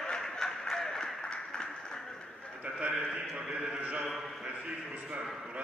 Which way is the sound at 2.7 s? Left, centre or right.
Right.